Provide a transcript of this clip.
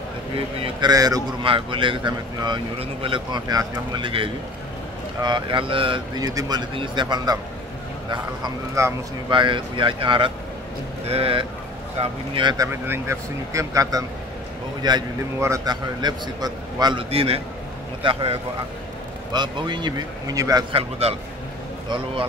Depuis bi ñu créé regroupement bi ba léegi tamit ñu renouveler confiance, jox ma liggéey bi. Yàlla di ñu dimbali, di ñu defal ndam, ndax alhamdulilah mosuñu bàyyi ujaaj en rade. Te saa bu ñu ñëwee tamit dinañ def suñu kéem kàttan ba ujaaj bi li mu war a taxawee lépp si côté wàllu diine mu taxawee ko ak ba muy ñibbi, mu ñibbi ak xel bu dal loolu.